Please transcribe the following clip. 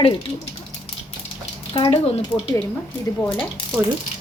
കടുക് ഇട്ട് കൊടുക്കാം. കടുക് ഒന്ന് പൊട്ടി വരുമ്പോൾ ഇതുപോലെ ഒരു